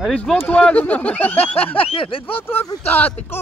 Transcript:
Elle est devant toi, Luna. Elle est devant toi, putain, t'es con.